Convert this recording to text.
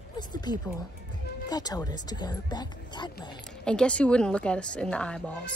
Was the people that told us to go back that way. And guess who wouldn't look at us in the eyeballs?